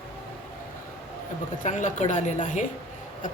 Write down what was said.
हे बघा, चांगला कड आलेला आहे.